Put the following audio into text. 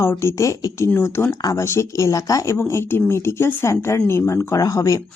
শহরটিতে একটি নতুন আবাসিক এলাকা এবং একটি মেডিকেল সেন্টার নির্মাণ করা হবে।